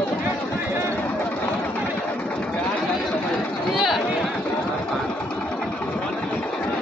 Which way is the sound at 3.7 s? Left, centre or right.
Centre.